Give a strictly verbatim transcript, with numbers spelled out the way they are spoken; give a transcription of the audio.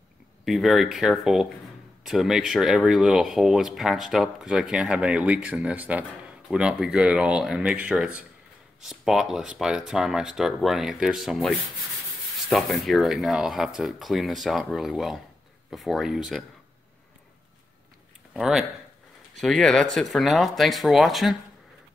Be very careful to make sure every little hole is patched up, 'cause I can't have any leaks in this. That would not be good at all. And make sure it's spotless by the time I start running it. There's some like stuff in here right now. I'll have to clean this out really well before I use it. All right. So yeah, that's it for now. Thanks for watching.